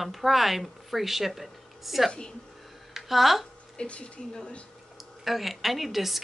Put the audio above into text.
Prime, free shipping. So, 15. Huh? It's $15. Okay, I need to.